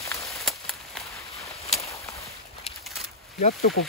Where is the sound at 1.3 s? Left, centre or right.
Left.